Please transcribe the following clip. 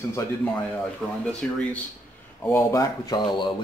Since I did my grinder series a while back, which I'll